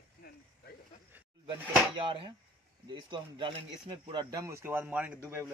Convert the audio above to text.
बनके तैयार है। जो इसको हम डालेंगे इसमें पूरा डम, उसके बाद मारेंगे दुबई।